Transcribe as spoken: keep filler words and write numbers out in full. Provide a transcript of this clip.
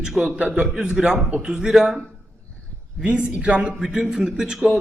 Çikolata dört yüz gram otuz lira. Wins ikramlık bütün fındıklı çikolata.